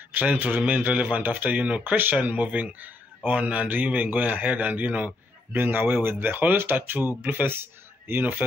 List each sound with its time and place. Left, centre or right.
0.1 s speech: right